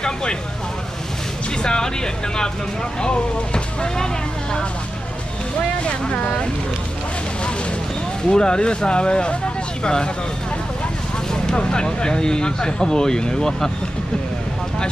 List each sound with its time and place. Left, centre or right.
0.0 s speech: left
1.6 s speech: centre
3.0 s speech: left
5.9 s speech: left
8.3 s speech: centre
11.4 s speech: left